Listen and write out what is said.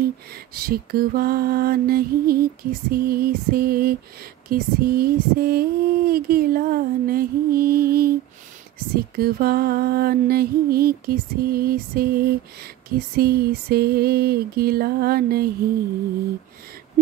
शिकवा नहीं किसी से, किसी से गिला नहीं। शिकवा नहीं किसी से, किसी से गिला नहीं।